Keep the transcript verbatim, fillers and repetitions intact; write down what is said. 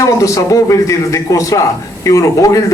ಒಂದು ಸಬೂಬ್ ಇಲ್ದಿರೋದಕ್ಕೋಸ್ಕರ ಇವರು ಹೋಗಿಲ್ದ.